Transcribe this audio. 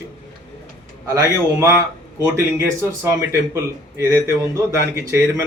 అలాగే ఉమా కోటిలింగేశ్వర స్వామి టెంపుల్ ఏదైతే ఉందో దానికి చైర్మన్.